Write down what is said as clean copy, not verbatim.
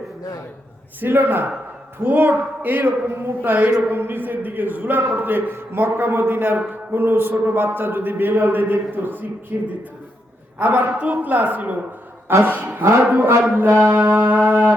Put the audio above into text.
ছিল না। ঠোঁট এইরকম মোটা, এইরকম নিচের দিকে ঝুলা পড়তে মক্কা মদিনার কোন ছোট বাচ্চা যদি বেলালে দেখতো শিক্ষির দিত। আবার তুতলা ছিল। আশহাদু আল্লা।